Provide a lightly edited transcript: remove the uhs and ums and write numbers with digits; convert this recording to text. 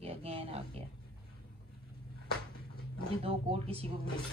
ये अगेन आ गया। ये दो कोड किसी को भी मिल।